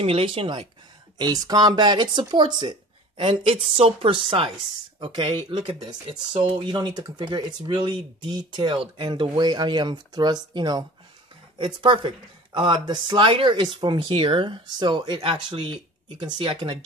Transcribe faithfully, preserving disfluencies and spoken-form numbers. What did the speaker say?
Simulation like Ace Combat, it supports it. And it's so precise, okay? Look at this. It's so, you don't need to configure it. It's really detailed. And the way I am thrust, you know, it's perfect. Uh, the slider is from here. So it actually, you can see I can adjust.